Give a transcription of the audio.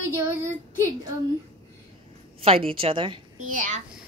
Fight each other. Yeah.